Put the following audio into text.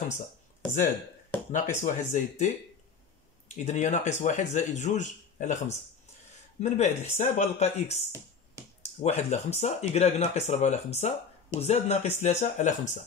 5 z ناقص 1 زائد t، إذا هي ناقص 1 زائد 2 على 5. من بعد الحساب غنلقى x 1 على 5، y ناقص 4 على 5، و z ناقص 3 على 5.